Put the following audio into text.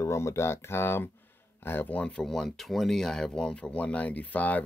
Aroma.com. I have one for $120. I have one for $195.